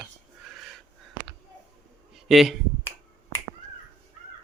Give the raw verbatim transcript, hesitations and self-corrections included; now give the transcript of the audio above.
ए.